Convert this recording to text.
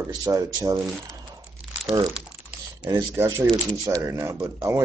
Side Italian herb, and I'll show you what's inside right now. But I want